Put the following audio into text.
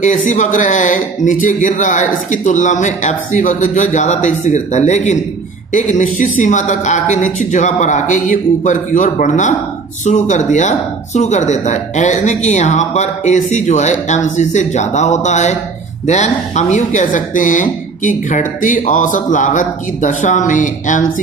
AC वक्र है नीचे गिर रहा है, इसकी तुलना में FC वक्र जो है ज़्यादा तेजी से गिरता है, लेकिन एक निश्चित सीमा तक आके, निश्चित जगह पर आके ये ऊपर की ओर बढ़ना शुरू कर देता है। यानी कि यहाँ पर AC जो है MC से ज़्यादा होता है। Then हम यूँ कह सकते हैं कि घटती औसत लागत की दशा में MC।